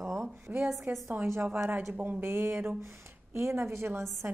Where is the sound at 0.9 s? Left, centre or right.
Right.